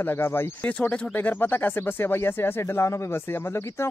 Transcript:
लगा भाई। ये छोटे छोटे घर पता कैसे बसे भाई, ऐसे ऐसे ढलानों पे बसे हैं, मतलब कितना।